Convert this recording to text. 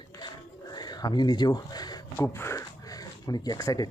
আমি নিজেও খুব মানে কি এক্সাইটেড।